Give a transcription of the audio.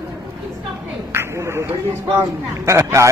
One of the biggest fans.